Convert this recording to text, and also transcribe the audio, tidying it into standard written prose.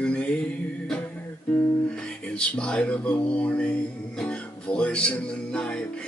Near. In spite of a warning voice in the night.